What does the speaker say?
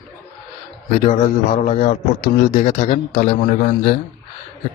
ভিডিওটা যদি ভালো লাগে আর প্রথম যদি দেখে থাকেন তাহলে মনে করেন যে।